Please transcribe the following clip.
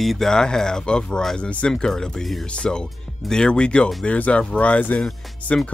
That I have a Verizon SIM card up in here. So there we go. There's our Verizon SIM card.